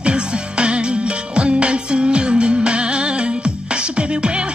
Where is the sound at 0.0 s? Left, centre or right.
Right.